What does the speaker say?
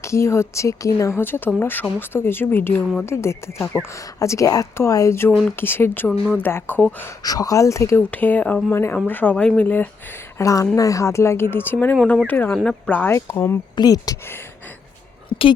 কি হচ্ছে কি না হচ্ছে তোমরা সমস্ত কিছু ভিডিওর মধ্যে দেখতে থাকো। আজকে এত আয়োজন কিসের জন্য দেখো, সকাল থেকে উঠে মানে আমরা সবাই মিলে রান্নায় হাত লাগিয়ে দিচ্ছি, মানে মোটামুটি রান্না প্রায় কমপ্লিট। কি।